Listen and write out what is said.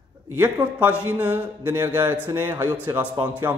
Երկրորդ բաժինը կը ներկայացնէ Հայոց Ցեղասպանութեան։